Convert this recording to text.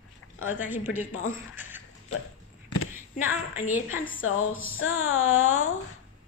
Oh, it's actually pretty small. But now I need a pencil, so.